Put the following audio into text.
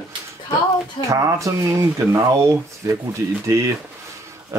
Karten. Karten, genau, sehr gute Idee.